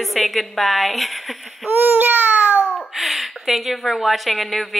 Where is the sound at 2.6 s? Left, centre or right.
Left.